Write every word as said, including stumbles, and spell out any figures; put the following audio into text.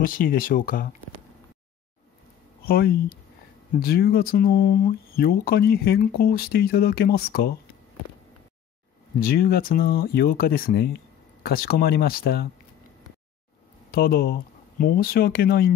ろしいでしょうか。はい。じゅうがつのようかに変更していただけますか。じゅうがつのようかですね。かしこまりました。ただ、申し訳ないん。